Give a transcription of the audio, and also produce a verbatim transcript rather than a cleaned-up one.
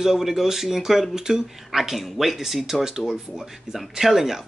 Over to go see Incredibles two. I can't wait to see Toy Story four. Because I'm telling y'all,